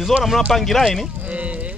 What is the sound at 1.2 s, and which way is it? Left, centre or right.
Livestock, right.